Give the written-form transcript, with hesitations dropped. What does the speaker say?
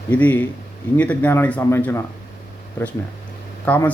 ఇది ఇంగిత జ్ఞానానికి సంబంధించిన ప్రశ్న, కామన్.